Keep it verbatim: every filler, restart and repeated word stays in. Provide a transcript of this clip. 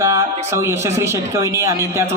सौ यशस्वी शेटकवणी आणि त्याच.